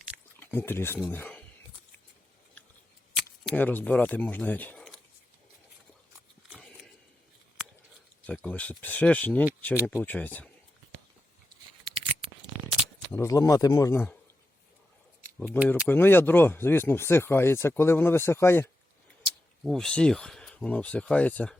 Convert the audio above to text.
І тріснули. І розбирати можна геть. Це коли ще пишеш, нічого не виходить. Розламати можна одною рукою. Ну, ядро, звісно, всихається, коли воно висихає. У всіх воно всихається.